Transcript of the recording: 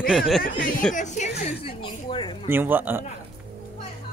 没有，刚才一个先生是宁波人嘛。宁波，嗯。